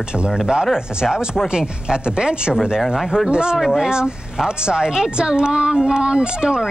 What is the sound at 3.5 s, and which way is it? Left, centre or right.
Speech, centre.